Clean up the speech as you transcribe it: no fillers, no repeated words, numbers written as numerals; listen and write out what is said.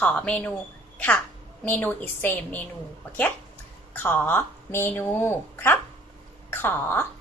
ขอเมนูค่ะเมนู is same เมนูโอเคขอเมนูครับขอ。